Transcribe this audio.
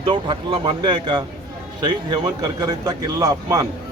उद्धव ठाकरेला मान्य आहे का शहीद हेमंत करकरेचा केलेला अपमान?